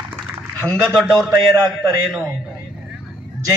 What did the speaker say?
ಹಂಗ ದೊಡ್ಡವ್ರು ತಯಾರಾಗ್ತಾರೇನು?